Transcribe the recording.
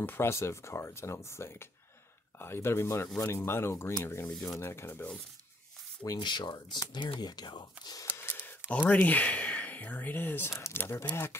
Impressive cards, I don't think. You better be running mono green if you're going to be doing that kind of build. Wing Shards. There you go. Alrighty, here it is. Another pack.